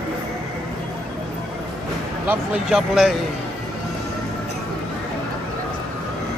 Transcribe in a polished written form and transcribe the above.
Lovely jubbly.